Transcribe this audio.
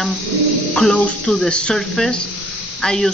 Close to the surface. I use